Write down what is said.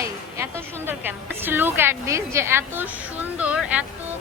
এত সুন্দর কেন? Just look at this, যে এত সুন্দর, এত।